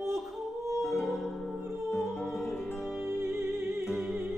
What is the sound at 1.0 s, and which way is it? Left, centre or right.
Music, centre.